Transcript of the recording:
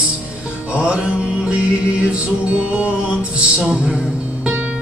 Autumn leaves, the warmth of summer.